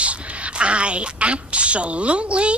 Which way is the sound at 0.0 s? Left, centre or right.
Right.